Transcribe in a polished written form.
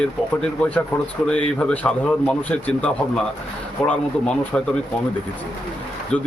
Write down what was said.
পকেটের পয়সা খরচ করে এইভাবে সাধারণ মানুষের চিন্তা ভাবনা করার মতো মানুষ হয়তো আমি কমই দেখেছি। যদি।